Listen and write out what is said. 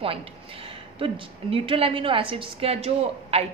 Point. तो neutral amino acids का जो